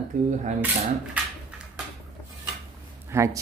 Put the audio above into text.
Thứ 28. 29.